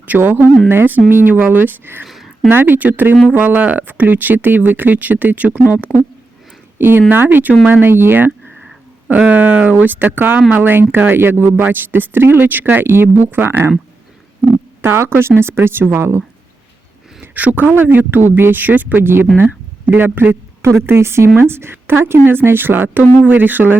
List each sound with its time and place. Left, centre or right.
0.2 s speech: right
2.0 s a sound: centre
2.5 s speech: right
6.7 s speech: right
9.0 s speech: right
14.8 s speech: right
17.3 s speech: right
18.3 s speech: right
18.6 s speech: right
19.4 s a sound: right
20.1 s speech: right
20.8 s speech: right